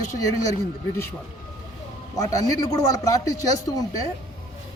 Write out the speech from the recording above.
Register చేయడం జరిగింది British వాళ్ళు. వాటన్నిటిని కూడా వాళ్ళు ప్రాక్టీస్ చేస్తూ ఉంటే.